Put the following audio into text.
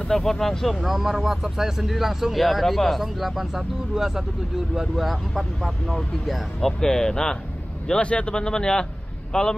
Telepon langsung. Nomor WhatsApp saya sendiri langsung ya, di 081217224403. Oke, nah jelas ya teman-teman ya. Kalau